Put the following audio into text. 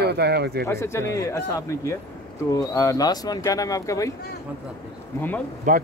होता है। अच्छा चलिए, अच्छा आपने किया। तो लास्ट वन, क्या नाम है आपका भाई? मोहम्मद।